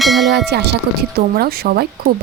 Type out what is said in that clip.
ভালো আছি, আশা করছি তোমরাও সবাই খুব।